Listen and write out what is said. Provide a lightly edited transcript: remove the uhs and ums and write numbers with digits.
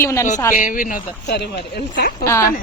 నన్ను. ఓకే వినోద, సరే మరి వెళ్తా.